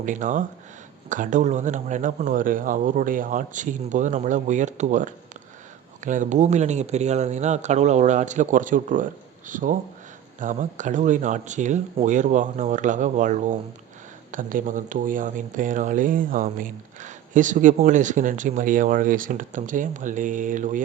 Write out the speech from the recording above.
அப்படின்னா கடவுள் வந்து நம்மளை என்ன பண்ணுவார்? அவருடைய ஆட்சியின் போது நம்மளை உயர்த்துவார். ஓகேங்களா? இந்த பூமியில் நீங்கள் பெரிய ஆளாக இருந்தீங்கன்னா கடவுள் அவரோட ஆட்சியில் குறைச்சி விட்ருவார். ஸோ நாம் கடவுளின் ஆட்சியில் உயர்வானவர்களாக வாழ்வோம். தந்தை மகன் தூயாவின் பெயராலே ஆமீன். இயேசுக்கே புகழ், இயேசுக்கு நன்றி. மரியா வாழ்க, இயேசுவின் ரத்தம் ஜெயம். அல்லேலூயா.